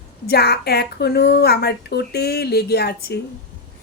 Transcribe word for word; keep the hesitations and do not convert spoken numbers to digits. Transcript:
যা এখনও আমার ঠোঁটে লেগে আছে।